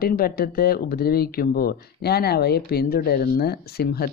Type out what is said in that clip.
ആട്ടിൻപറ്റത്തെ ഉപദ്രവിക്കുമ്പോൾ ഞാൻ അവയെ പിന്തുടർന്ന് സിംഹ.